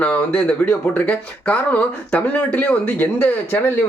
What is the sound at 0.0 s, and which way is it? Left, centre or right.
Speech, centre.